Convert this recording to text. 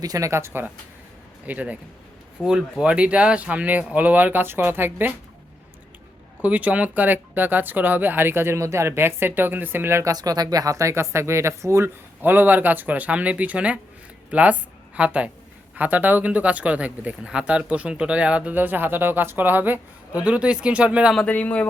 পিছনে কাজ করা। এটা দেখেন, ফুল বডিটা সামনে অল ওভার কাজ করা থাকবে। খুবই চমৎকার একটা কাজ করা হবে আরি কাজের মধ্যে। আর ব্যাক সাইডটাও কিন্তু সিমিলার কাজ করা থাকবে, হাতায় কাজ থাকবে। এটা ফুল অল ওভার কাজ করা, সামনে পিছনে প্লাস হাতায়, হাতাটাও কিন্তু কাজ করা থাকবে। দেখেন, হাতার পোষণ টোটালি আলাদা দেওয়া হচ্ছে, হাতাটাও কাজ করা হবে। তো দ্রুত স্ক্রিনশট মেরে আমাদের ইমো এবং